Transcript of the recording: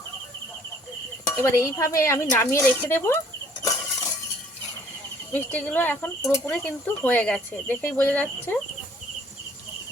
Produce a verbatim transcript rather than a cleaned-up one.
এবার এইভাবে আমি নামিয়ে রেখে দেব। মিষ্টিগুলো এখন পুরোপুরি কিন্তু হয়ে গেছে, দেখেই বোঝা যাচ্ছে।